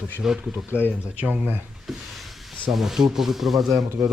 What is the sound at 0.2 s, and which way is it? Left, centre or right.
Speech, centre.